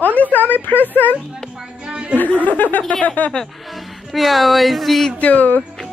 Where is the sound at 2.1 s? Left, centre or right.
Left.